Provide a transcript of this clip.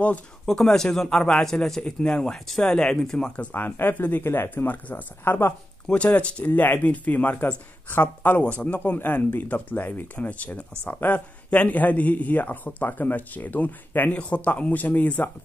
وولفز. وكما تشاهدون 4-3-2-1، فيها لاعبين في مركز IMF، لديك لاعب في مركز رأس الحربة وثلاثة اللاعبين في مركز خط الوسط. نقوم الآن بضبط اللاعبين كما تشاهدون أساطير. يعني هذه هي الخطة كما تشاهدون، يعني خطة متميزة.